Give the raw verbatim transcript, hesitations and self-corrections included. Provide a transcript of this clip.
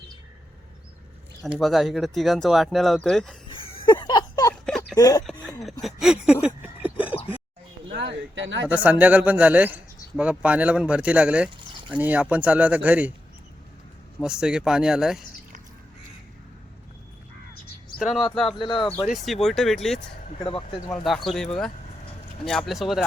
आणि बघा, इकडे तिघांचं वाटण्या लावतोय. आता संध्याकाळ पण झाले बघा, पाण्याला पण भरती लागले आणि आपण चाललो आता घरी. मस्त की पाणी आलंय. मित्रांनो, आता आपल्याला बरीचशी बोईटं भेटलीत. इकडे बघतोय, तुम्हाला दाखवतोय बघा. आणि आपल्यासोबत.